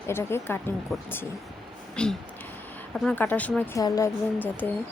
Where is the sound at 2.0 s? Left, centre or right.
Centre.